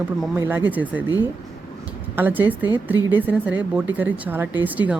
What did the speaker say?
మా అమ్మ ఇలాగే చేసేది. అలా చేస్తే 3 డేస్ అయినా సరే బోటి కర్రీ చాలా టేస్టీగా.